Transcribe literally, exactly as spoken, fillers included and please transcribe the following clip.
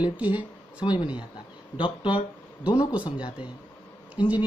लड़की है, समझ में नहीं आता। डॉक्टर दोनों को समझाते हैं, इंजीनियर।